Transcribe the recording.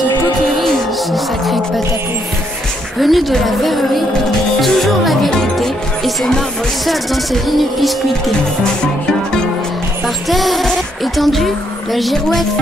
Se coquerise, ce sacré patapouf. Venu de la verrerie, il dit toujours la vérité et se marbre seul dans ses lignes biscuitées. Par terre, étendue, la girouette.